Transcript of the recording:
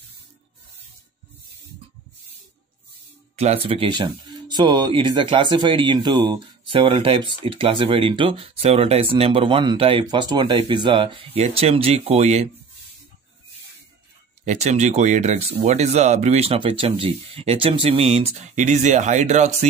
Classification. So it is the classified into several types. It classified into several types. Number one type, first one type is the HMG-CoA. HMG-CoA drugs. What is the abbreviation of HMG? HMG means it is a hydroxy